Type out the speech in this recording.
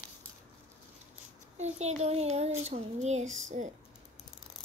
这些东西都是从夜市。